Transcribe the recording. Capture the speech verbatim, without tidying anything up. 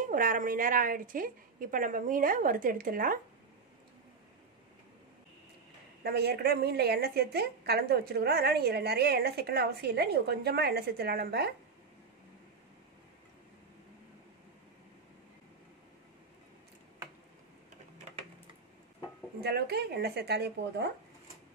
ஒரு அரை மணி நேரம் ஆயிடுச்சு. இப்போ நம்ம மீனை வறுத்து எடுத்துடலாம். நம்ம ஏற்கனவே மீனில் எண்ணெய் சேர்த்து கலந்து வச்சுருக்கிறோம். அதனால் நீங்கள் இதில் நிறைய எண்ணெய் சேர்க்கணும்னு அவசியம் இல்லை. நீங்கள் கொஞ்சமாக எண்ணெய் சேர்த்துடலாம். நம்ம இந்த அளவுக்கு எண்ணெய் சேர்த்தாலே போதும்.